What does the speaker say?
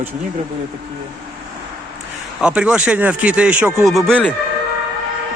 Очень игры были такие. А приглашения в какие-то еще клубы были?